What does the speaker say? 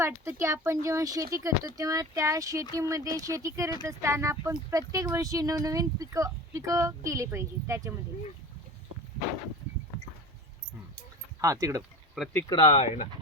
वाटतं की आपण जेव्हा शेती करतो तेव्हा त्या शेतीमध्ये शेती करत असताना आपण प्रत्येक वर्षी नवनवीन पिकं पिकं केले पाहिजे त्याच्यामध्ये. हा, तिकडं प्रत्येककडं आहे ना.